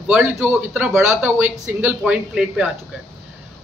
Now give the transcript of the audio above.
World जो इतना बड़ा था वो एक single point plate पे आ चुका है।